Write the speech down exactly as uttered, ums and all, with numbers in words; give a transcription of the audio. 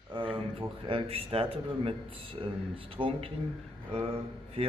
Um, voor elektriciteit hebben we met een stroomkring uh, veel.